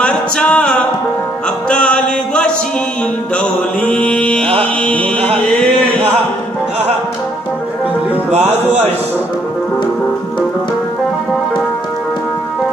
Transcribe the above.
مرچاں ابدال گوشی ڈولی۔ باز وش۔